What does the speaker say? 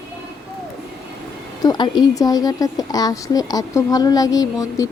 তো আর এই জায়গাটাতে আসলে এত ভালো লাগে এই মন্দির।